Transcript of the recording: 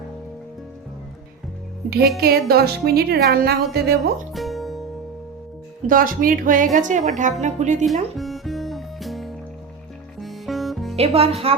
ঢেকে 10 মিনিট রান্না হতে দেব। 10 মিনিট হয়ে গেছে, এবার ঢাকনা খুলে দিলাম। এবার হাফ